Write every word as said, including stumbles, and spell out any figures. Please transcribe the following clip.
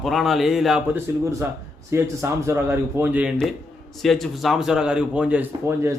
పురాణాలు ఏవి లేకపోతే సిలుగురు సిహెచ్ సాంబశివరావు గారికి ఫోన్ చేయండి. సిహెచ్ సాంబశివరావు గారికి ఫోన్ చేసి ఫోన్ చేస్తే.